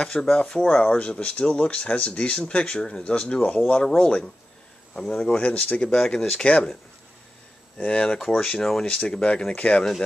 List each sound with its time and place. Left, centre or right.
0.0 s speech: centre
7.7 s speech: left